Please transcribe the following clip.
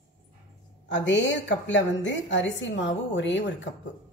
அதே கப்பில் வந்து அரிசி மாவு ஒரே ஒரு கப்பு.